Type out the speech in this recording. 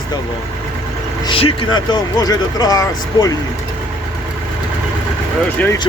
Dŏwŏ. Sik na to, może to trocha spoli. Jŏ już niy liczã.